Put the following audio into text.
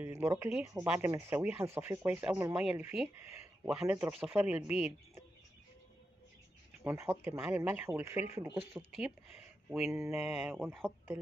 البروكلي، وبعد ما نسويه هنصفيه كويس قوي من المية اللي فيه، وهنضرب صفار البيض ونحط معاه الملح والفلفل وجوز الطيب، ونحط.